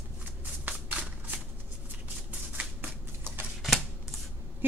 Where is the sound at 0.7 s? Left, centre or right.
Right.